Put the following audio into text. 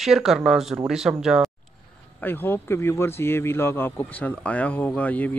Share करना ज़रूरी समझा। I hope के व्यूवर्स ये वीलॉग आपको पसंद आया होगा। ये।